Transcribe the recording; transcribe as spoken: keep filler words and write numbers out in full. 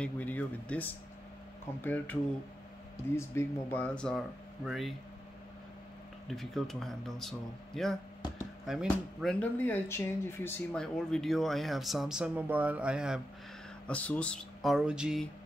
Make video with this compared to these big mobiles are very difficult to handle. So yeah, I mean, randomly I change. If you see my old video, I have Samsung mobile, I have Asus R O G.